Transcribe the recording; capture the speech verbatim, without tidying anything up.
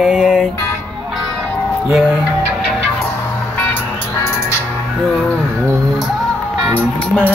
Yeah, yeah. Oh, oh, my.